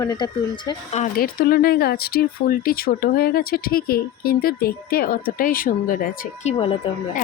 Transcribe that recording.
এটা তুলছে। আগের তুলনায় গাছটির ফুলটি ছোট হয়ে গেছে ঠিকই, কিন্তু দেখতে অতটাই সুন্দর আছে। কি বলো তোমরা?